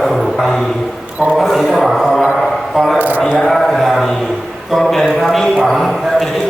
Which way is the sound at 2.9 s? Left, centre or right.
Right.